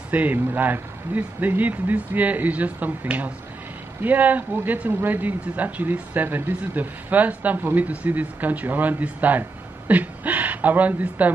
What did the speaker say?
Same, like this, the heat this year is just something else. Yeah, we're getting ready. It is actually 7. This is the first time for me to see this country around this time. Around this time.